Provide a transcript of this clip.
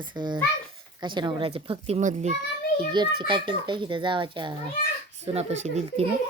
असं कशानं उघडायचं फक्त ती मधली ही गेटची काय केलं तर इथं जावाच्या सुनापाशी दिली तिने.